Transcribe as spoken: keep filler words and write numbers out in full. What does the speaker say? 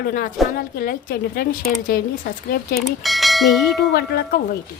నా ఛానల్కి లైక్ చేయండి ఫ్రెండ్స్, షేర్ చేయండి, సబ్స్క్రైబ్ చేయండి. మీ ఈటు వంటలక్క వైటి.